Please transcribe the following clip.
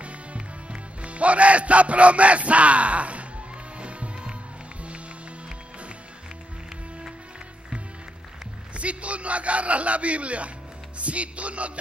Por esta promesa. Si tú no agarras la Biblia, si tú no te